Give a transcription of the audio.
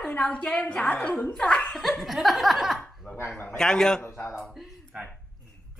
Người nào chê ông xã tôi hưởng sai. Cam vô. Sao đâu. Đây.